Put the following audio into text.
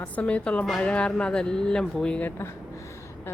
ആ സമയത്തുള്ള മഴ കാരണം അതെല്ലാം പോയി കേട്ടോ.